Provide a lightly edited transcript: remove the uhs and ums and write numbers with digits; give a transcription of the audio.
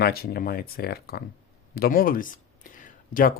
Значення має цей аркан. Домовились? Дякую.